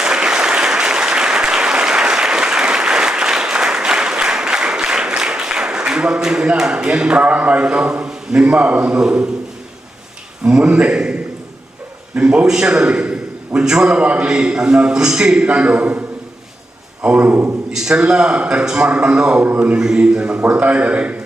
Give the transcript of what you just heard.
ಇವತ್ತಿನ ದಿನ ಏನು ಪ್ರಾರಂಭ ಆಯಿತೋ, ನಿಮ್ಮ ಒಂದು ಮುಂದೆ ನಿಮ್ಮ ಭವಿಷ್ಯದಲ್ಲಿ ಉಜ್ವಲವಾಗಲಿ ಅನ್ನೋ ದೃಷ್ಟಿ ಇಟ್ಕೊಂಡು ಅವರು ಇಷ್ಟೆಲ್ಲ ಖರ್ಚು ಮಾಡಿಕೊಂಡು ಅವರು ನಿಮಗೆ ಇದನ್ನು ಕೊಡ್ತಾ ಇದ್ದಾರೆ.